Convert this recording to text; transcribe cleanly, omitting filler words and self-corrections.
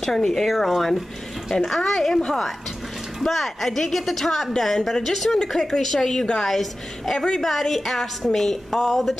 Turn the air on and I am hot. But I did get the top done, but I just wanted to quickly show you guys. Everybody asks me all the